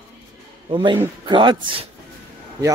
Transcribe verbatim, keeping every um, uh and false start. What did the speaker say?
Oh mein Gott!